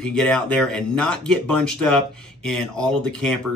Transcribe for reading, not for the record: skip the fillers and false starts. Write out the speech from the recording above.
Can get out there and not get bunched up in all of the campers.